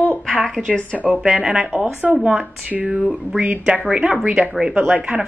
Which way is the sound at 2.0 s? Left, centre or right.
Right.